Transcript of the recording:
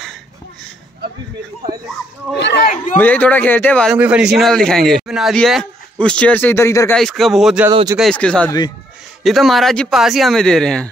मुझे थोड़ा खेलते हैं, बाद में कोई फनी सीन वाला दिखाएंगे। बना दिया है उस चेयर से इधर इधर का, इसका बहुत ज़्यादा हो चुका है इसके साथ भी। ये तो महाराज जी पास ही हमें दे रहे हैं।